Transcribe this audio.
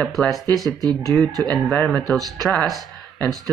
Plasticity due to environmental stress and